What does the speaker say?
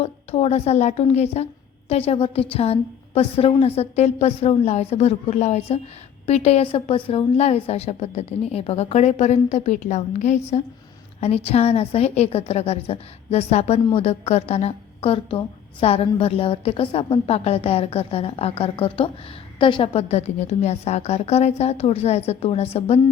थोडासा लाटून घ्यायचा, त्याच्यावरती छान पसरवून असं तेल पसरवून लावायचं, भरपूर लावायचं, पीठही असं पसरवून लावायचं अशा पद्धतीने. हे बघा, कडेपर्यंत पीठ लावून घ्यायचं आणि छान असं हे एकत्र करायचं. जसं आपण मोदक करताना करतो, सारण भरल्यावर ते कसं आपण पाकळ्या तयार करताना आकार करतो तशा पद्धतीने तुम्ही असा आकार करायचा. थोडंसं याचं तोंड असं बंद.